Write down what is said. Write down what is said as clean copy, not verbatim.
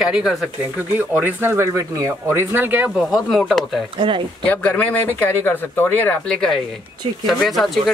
Carry कर सकते हैं क्योंकि ओरिजिनल वेलवेट नहीं है। ओरिजिनल क्या है, बहुत मोटा होता है। राइट। ये आप गर्मी में भी कैरी कर सकते हो। और ये रेप्लिका है, ये ठीक है। सब्यसाची का।